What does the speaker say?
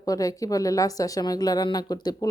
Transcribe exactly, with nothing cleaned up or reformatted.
পরে কি বলে লাচ্ছা সেমাইগুলো রান্না করতে।